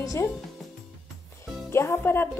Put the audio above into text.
लीजिए। यहाँ पर आप।